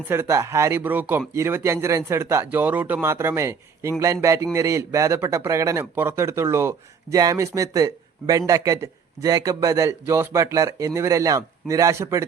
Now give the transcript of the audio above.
റൺസെടുത്ത Harry ബ്രൂക്കും 25 റൺസെടുത്ത ജോ റൂട്ടും മാത്രമേ England batting നിരയിൽ ഭേദപ്പെട്ട പ്രകടനം പുറത്തെടുത്തുള്ളൂ. Jamie Smith, Ben Duckett, Jacob Bethell, Jos Buttler എന്നിവരെല്ലാം നിരാശപ്പെടുത്തി.